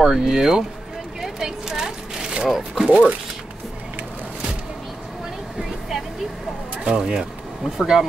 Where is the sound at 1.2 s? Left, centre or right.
Centre.